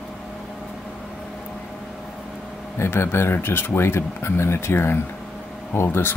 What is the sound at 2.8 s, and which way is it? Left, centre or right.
Speech, left.